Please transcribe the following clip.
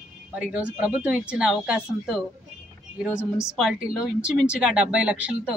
మరి ఈరోజు ప్రభుత్వం ఇచ్చిన అవకాశంతో ఈరోజు మున్సిపాలిటీలో ఇంచుమించుగా 70 లక్షలతో.